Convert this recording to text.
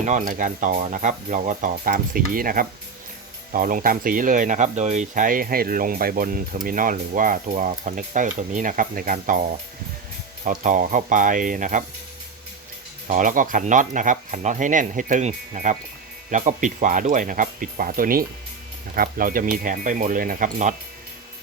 Terminal ในการต่อนะครับ เราก็ต่อตามสีนะครับ ต่อลงตามสีเลยนะครับ โดยใช้ให้ลงไปบน terminal หรือว่าตัว connector ตัวนี้นะครับ ในการต่อ เราต่อเข้าไปนะครับ ต่อแล้วก็ขันน็อตนะครับ ขันน็อตให้แน่นให้ตึงนะครับ แล้วก็ปิดฝาด้วยนะครับ ปิดฝาตัวนี้ นะครับ เราจะมีแถมไปหมดเลยนะครับน็อต